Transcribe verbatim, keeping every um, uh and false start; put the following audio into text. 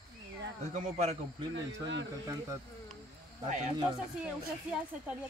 Es como para cumplirle el sueño que él tanto ha tenido. Entonces sí, usted sí aceptaría.